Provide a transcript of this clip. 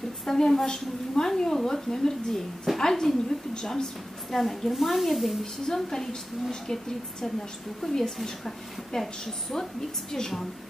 Представляем вашему вниманию лот номер 9. Aldi New Pyjamas, страна Германия, демисезон, количество в мешке 31 штука, вес мешка 5600, микс пижам.